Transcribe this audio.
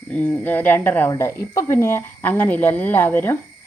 രണ്ട് റൗണ്ട്. ഇപ്പം പിന്നെ അങ്ങനെയില്ല, എല്ലാവരും.